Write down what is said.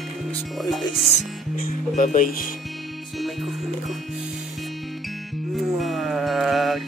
Miss ko kayo guys. Bye-bye. Sumay ko, sumay ko. Mwah.